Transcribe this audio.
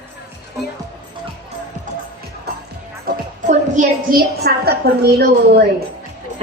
คุณเทียนทิพย์ซ้ำกับคนนี้เลย